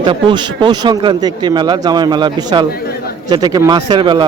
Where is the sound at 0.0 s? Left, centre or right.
Centre.